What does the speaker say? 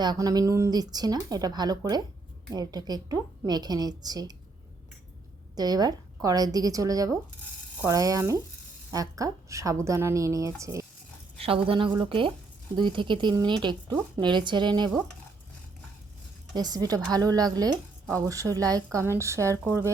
এখন আমি নুন দিচ্ছি না, এটা ভালো করে এটাকে একটু মেখে নিচ্ছি। তো এবার কড়াইয়ের দিকে চলে যাব। কড়াইয়ে আমি 1 কাপ সাবুদানা নিয়ে নিয়েছি। সাবুদানাগুলোকে 2 থেকে 3 মিনিট একটু নেড়ে চেড়ে নেব। রেসিপিটা ভালো লাগলে অবশ্যই like, comment, share করবে।